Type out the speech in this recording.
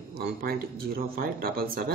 1.0577.